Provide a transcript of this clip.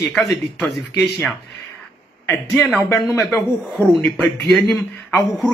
Yɛka sɛ detoxification a, ɛdeɛn na wobɛnom ɛbɛhohoro nipadua nim ahohoro.